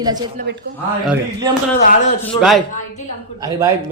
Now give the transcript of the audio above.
ఇలా చేతిలో పెట్టుకో. ఇడ్లీ అమ్ముతున్నది ఆడే చిన్నోడు. బాయ్. ఇడ్లీలు అమ్ముకుంటా. అరే బాయ్.